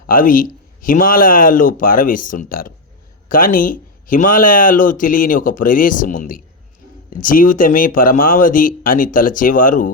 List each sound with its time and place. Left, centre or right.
0.1 s speech: left